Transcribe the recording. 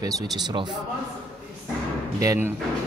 Which is rough. Then.